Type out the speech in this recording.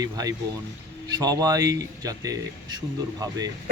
ভাই বোন সবাই যাতে সুন্দরভাবে।